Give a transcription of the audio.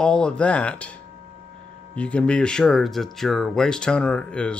All of that, you can be assured that your waste toner is